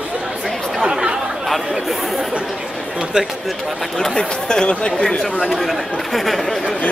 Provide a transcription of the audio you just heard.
次来ても無料。また来て、また来て、また来る。保険証も何もいらない。